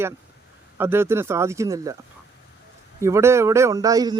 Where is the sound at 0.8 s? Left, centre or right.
Centre.